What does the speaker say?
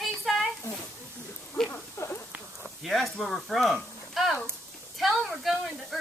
He say? He asked where we're from. Oh, tell him we're going to.